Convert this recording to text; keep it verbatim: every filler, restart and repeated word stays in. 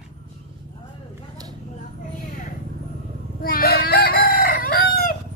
Wow.